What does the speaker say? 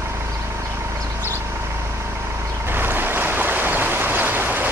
(no speech)